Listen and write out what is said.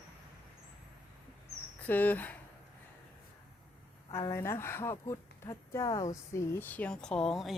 คือ อะไรนะพระพุทธเจ้าสีเชียงของ